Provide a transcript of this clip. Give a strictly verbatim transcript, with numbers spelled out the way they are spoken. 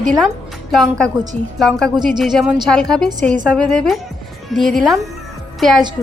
দিলাম লঙ্কা কুচি। লঙ্কা কুচি যে যেমন ঝাল খাবে সেই হিসাবে দেবে। দিয়ে দিলাম পেঁয়াজ কুচি।